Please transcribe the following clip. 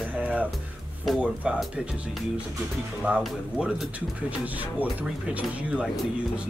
To have 4 and 5 pitches to use to get people out with. What are the 2 pitches or 3 pitches you like to use?